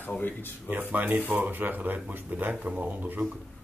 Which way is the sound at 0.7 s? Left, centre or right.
Right.